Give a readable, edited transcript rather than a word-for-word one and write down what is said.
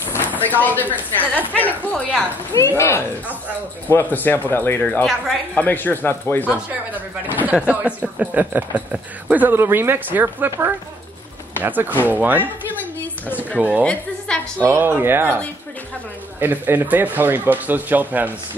Like all different snacks. That's kind of cool, yeah. Nice. We'll have to sample that later. I'll make sure it's not poison. I'll share it with everybody. This stuff is always super cool. Where's that little remix? Hair flipper? That's a cool one. I have a feeling these That's cool. This is actually a really pretty coloring book. And if they have coloring books, those gel pens.